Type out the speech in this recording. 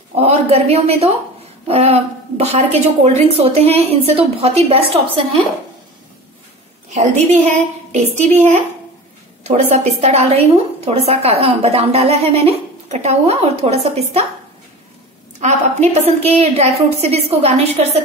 और गर्मियों में तो बाहर के जो कोल्ड ड्रिंक्स होते हैं इनसे तो बहुत ही बेस्ट ऑप्शन है। हेल्दी भी है, टेस्टी भी है। थोड़ा सा पिस्ता डाल रही हूँ, थोड़ा सा बादाम डाला है मैंने कटा हुआ और थोड़ा सा पिस्ता। आप अपने पसंद के ड्राई फ्रूट से भी इसको गार्निश कर सकते।